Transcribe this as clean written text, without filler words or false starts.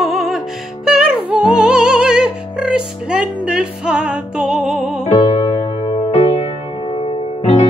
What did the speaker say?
Per voi risplende il fato.